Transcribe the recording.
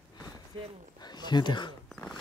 ये देखो।